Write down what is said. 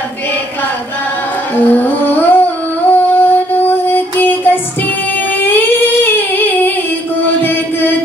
ओ नूह की कश्ती को देख।